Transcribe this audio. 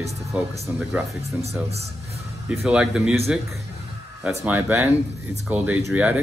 Is to focus on the graphics themselves. If you like the music, that's my band. It's called Adriatik.